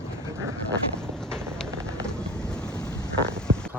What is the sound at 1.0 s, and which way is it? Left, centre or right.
Vehicle, centre.